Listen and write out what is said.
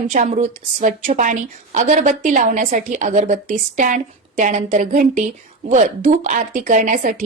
पंचामृत, स्वच्छ पाणी, अगरबत्ती लावण्यासाठी अगरबत्ती स्टँड, त्यानंतर घंटी व धूप आरती करण्यासाठी.